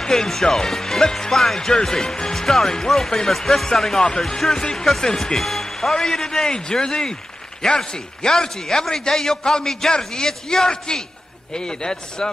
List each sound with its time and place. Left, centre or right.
0.0 s a man's voice: centre